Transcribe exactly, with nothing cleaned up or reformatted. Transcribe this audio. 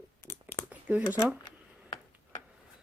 이렇게 끼우셔서.